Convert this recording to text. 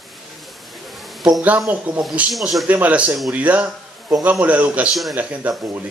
Pongamos, como pusimos el tema de la seguridad, pongamos la educación en la agenda pública.